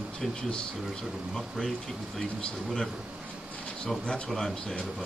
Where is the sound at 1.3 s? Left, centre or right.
Centre.